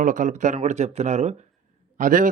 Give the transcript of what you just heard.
కలుపుతారని కూడా చెప్తున్నారు. అదే.